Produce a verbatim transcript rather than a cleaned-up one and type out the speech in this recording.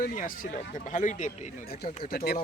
নিয়ে আসছিল, ভালোই ডেপথ এই নদী। একটা একটা।